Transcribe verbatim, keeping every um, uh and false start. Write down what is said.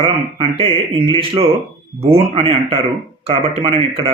వరం అంటే ఇంగ్లీష్లో బూన్ అని అంటారు. కాబట్టి మనం ఇక్కడ.